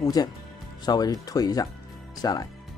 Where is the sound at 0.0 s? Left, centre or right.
Left.